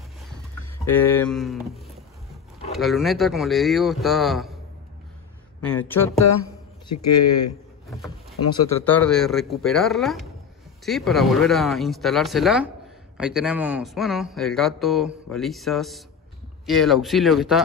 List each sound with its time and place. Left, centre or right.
0.8 s speech: centre
5.8 s speech: centre
7.1 s speech: left
7.9 s speech: centre